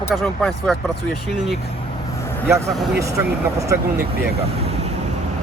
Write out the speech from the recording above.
Pokażę Państwu, jak pracuje silnik, jak zachowuje się ciągnik na poszczególnych biegach.